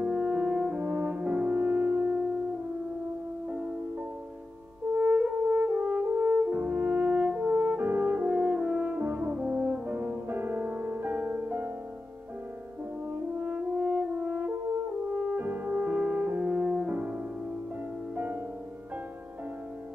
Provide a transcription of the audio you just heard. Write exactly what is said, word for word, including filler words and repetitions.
(no speech)